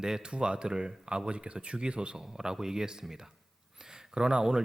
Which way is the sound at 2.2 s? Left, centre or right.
Centre.